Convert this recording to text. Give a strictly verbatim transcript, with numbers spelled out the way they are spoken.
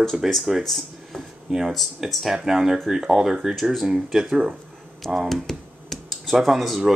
So basically, it's you know it's it's tap down their cre- all their creatures and get through. Um, so I found this is really